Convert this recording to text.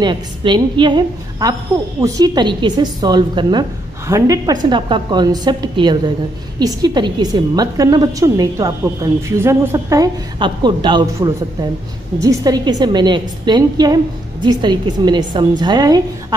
Explain किया है, आपको उसी तरीके से सॉल्व करना, 100% आपका कॉन्सेप्ट क्लियर हो जाएगा। इसकी तरीके से मत करना बच्चों, नहीं तो आपको कंफ्यूजन हो सकता है, आपको डाउटफुल हो सकता है। जिस तरीके से मैंने एक्सप्लेन किया है, जिस तरीके से मैंने समझाया है,